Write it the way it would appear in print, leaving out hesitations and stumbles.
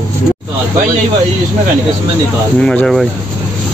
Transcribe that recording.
भाई यही भाई इसमें का निकाल, इसमें निकाल। अच्छा भाई।